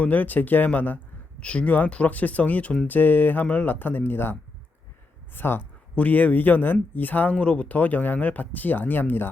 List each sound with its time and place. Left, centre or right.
0.0 s speech: left
1.4 s speech: left
5.9 s speech: left
7.3 s speech: left